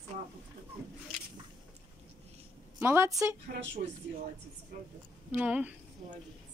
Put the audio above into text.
Запах такой. Молодцы. Хорошо сделал отец, правда? Ну. Молодец.